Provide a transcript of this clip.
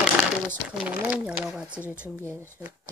만들고 싶으면은 여러 가지를 준비해 주셔도.